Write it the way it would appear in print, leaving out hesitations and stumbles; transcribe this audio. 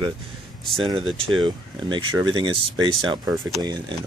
To center the two and make sure everything is spaced out perfectly and